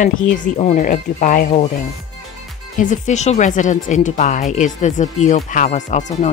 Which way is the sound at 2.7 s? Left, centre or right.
Left.